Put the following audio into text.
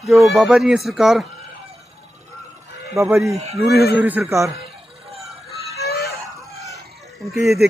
जो बाबा जी हैं सरकार, बाबा जी नूरी हजूरी सरकार, उनके ये।